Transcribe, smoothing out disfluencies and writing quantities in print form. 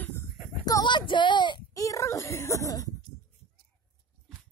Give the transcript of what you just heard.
Kok wajah ireng?